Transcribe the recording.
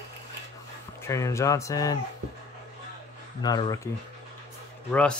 Kerryon Johnson, not a rookie. Russ.